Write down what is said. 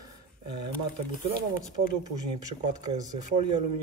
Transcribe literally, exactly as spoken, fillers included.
E, matę butylową od spodu, później przekładkę z folii aluminiowej.